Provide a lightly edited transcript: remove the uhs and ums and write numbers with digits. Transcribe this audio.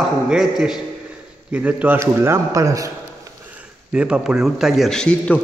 Juguetes, tiene todas sus lámparas, tiene para poner un tallercito.